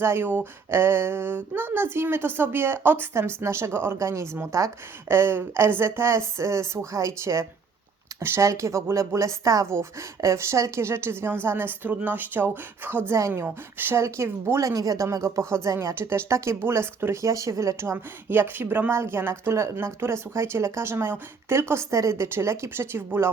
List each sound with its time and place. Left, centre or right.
0.0 s a woman's voice: right
13.1 s a woman's voice: right